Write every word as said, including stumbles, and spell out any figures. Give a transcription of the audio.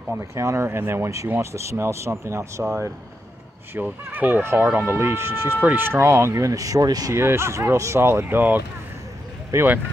On the counter, and then when she wants to smell something outside, she'll pull hard on the leash. And she's pretty strong, even as short as she is, she's a real solid dog. But anyway.